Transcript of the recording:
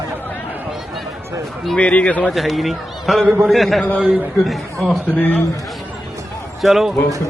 میری قسمت چ ہے ہی نہیں۔ Hello everybody, hello, good afternoon. چلو۔ Welcome.